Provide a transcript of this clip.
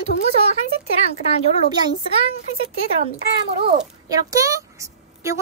돈무송 한 세트랑 그 다음 요로 로비아 인스강 한 세트 들어갑니다. 다음으로 이렇게.